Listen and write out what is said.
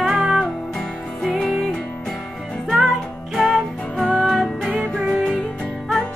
Down to see, 'cause I can hardly breathe.